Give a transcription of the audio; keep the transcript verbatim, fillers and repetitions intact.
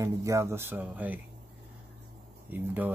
Together. So hey, even though